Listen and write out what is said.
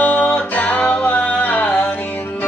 Tawani.